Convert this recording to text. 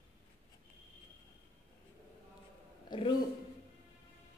రు.